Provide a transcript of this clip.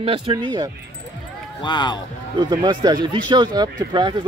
Messed her knee up. Wow. With the mustache. If he shows up to practice